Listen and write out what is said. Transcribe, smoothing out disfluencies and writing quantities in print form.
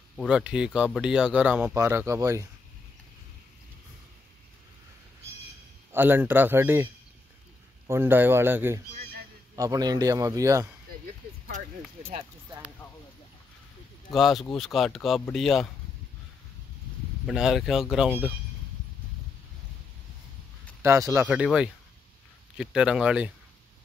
पूरा ठीक है, बढ़िया घर में पार्क है भाई। अल्ट्रा खड़ी हुंडई वाले की, अपने इंडिया में भी है। घास घूस काट का बढ़िया बना रखा ग्राउंड। टेस्ला खड़ी भाई चिट्टे रंग वाली।